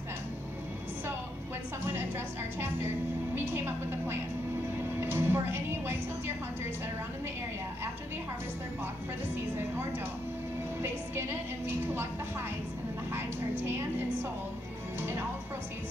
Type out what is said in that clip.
Them. So when someone addressed our chapter, we came up with a plan. For any whitetail deer hunters that are around in the area, after they harvest their buck for the season or doe, they skin it and we collect the hides, and then the hides are tanned and sold, and all proceeds